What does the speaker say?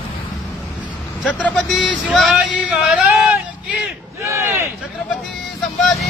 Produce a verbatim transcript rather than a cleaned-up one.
Chhatrapati Shivaji Maharaj की जय. छत्रपती संभाजी.